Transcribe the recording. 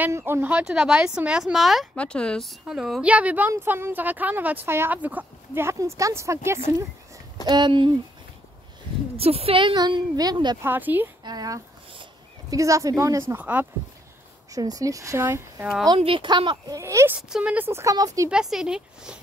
Und heute dabei ist zum ersten Mal Mathis, hallo. Ja, wir bauen von unserer Karnevalsfeier ab. Wir hatten es ganz vergessen, zu filmen während der Party. Ja. Wie gesagt, wir bauen jetzt noch ab. Schönes Lichtschein. Ja. Und ich zumindest kam auf die beste Idee.